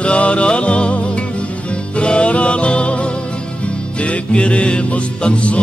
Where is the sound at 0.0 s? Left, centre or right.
Left.